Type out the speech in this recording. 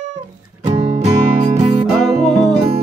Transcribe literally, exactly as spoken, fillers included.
I want.